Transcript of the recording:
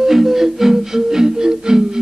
(no speech)